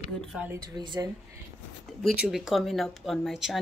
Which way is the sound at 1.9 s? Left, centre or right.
Centre.